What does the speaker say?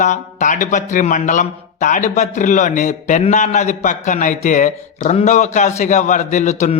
తాడిపత్రి మండలం తాడిపత్రిలోని పెన్నా నది పక్కనైతే రెండవ కాశీగా వర్ధిల్లుతున్న.